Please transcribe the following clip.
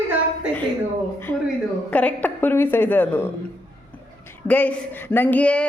ಆಗ್ತೈತೆ ಇದು ಪೂರ್ವಿದು. ಕರೆಕ್ಟಾಗಿ ಪೂರ್ವಿ ಸೈಜ್ ಅದು. ಗೈಸ್, ನನಗೆ.